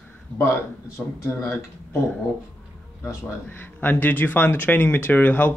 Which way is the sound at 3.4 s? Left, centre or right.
Left.